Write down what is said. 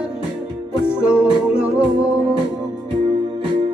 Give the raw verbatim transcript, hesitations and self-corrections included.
For so long.